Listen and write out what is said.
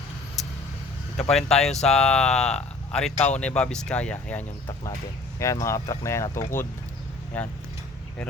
Dito pa rin tayo sa Aritao, Nueva Vizcaya. Ayan yung truck natin. Ayan, mga truck na yan, natukod. Ayan. Pero